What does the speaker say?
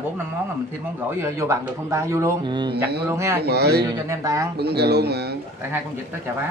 4-5 món là mình thêm món gỏi vô bằng được không ta, vô luôn. Chặt vô luôn ha, vô cho anh em ta ăn. Bưng ra luôn mà. Tại hai con vịt đó chà bá.